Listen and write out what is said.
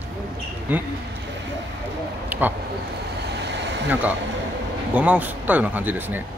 うん。あ、なんかごまをすったような感じですね。